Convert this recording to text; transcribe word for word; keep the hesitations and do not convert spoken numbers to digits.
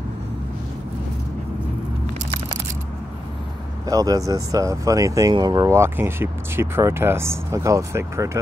Elle does this uh, funny thing when we're walking. She, she protests. I call it fake protest.